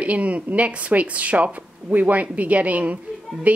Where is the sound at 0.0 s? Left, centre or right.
Right.